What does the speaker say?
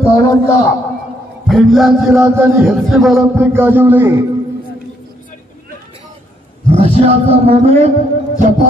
52ला फिनलँडची Rajdhani Helsinki Olympic गाजवली. रशियाचा moment, Japan.